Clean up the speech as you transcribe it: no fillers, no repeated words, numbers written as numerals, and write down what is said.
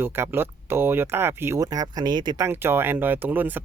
อยู่กับรถ Toyota Prius นะครับ คันนี้ติดตั้งจอ Android ตรงรุ่น